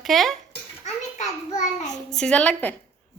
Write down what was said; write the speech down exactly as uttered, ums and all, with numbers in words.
ওকে। আমি কাটবো। সিজার লাগবে?